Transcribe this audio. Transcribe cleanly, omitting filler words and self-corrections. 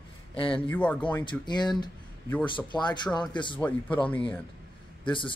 And you are going to end your supply trunk. This is what you put on the end. This is